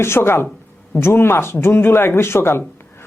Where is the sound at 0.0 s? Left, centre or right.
Left.